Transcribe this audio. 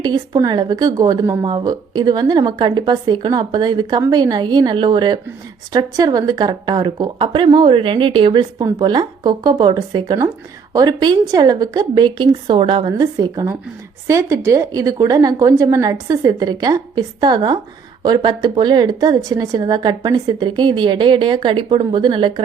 Teaspoon அளவுக்கு கோதுமை மாவு. இது வந்து நம்ம கண்டிப்பாக சேர்க்கணும். அப்போ தான் இது கம்பைன் ஆகி நல்ல ஒரு ஸ்ட்ரக்சர் வந்து கரெக்டாக இருக்கும். அப்புறமா ஒரு 2 டேபிள் ஸ்பூன் போல் கொக்கோ பவுடர் சேர்க்கணும். ஒரு பிஞ்ச் அளவுக்கு பேக்கிங் சோடா வந்து சேர்க்கணும். சேர்த்துட்டு இது கூட நான் கொஞ்சமாக நட்ஸு சேர்த்துருக்கேன். பிஸ்தா தான் ஒரு 10 போல் எடுத்து அதை சின்ன சின்னதாக கட் பண்ணி சேர்த்துருக்கேன். இது எடையடையாக கடி போடும்போது நல்லா